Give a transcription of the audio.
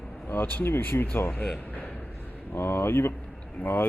아, 1260m. 예. 아, 200, 아,